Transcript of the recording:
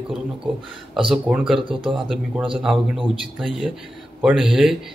करू नको, असं कोण करत होतं? आता मी कोणाचं नाव घेणं उचित नाही आहे, पण हे.